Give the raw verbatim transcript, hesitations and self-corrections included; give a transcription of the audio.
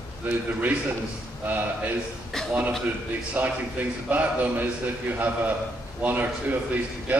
The, the reasons uh, is one of the, the exciting things about them is if you have a one or two of these together.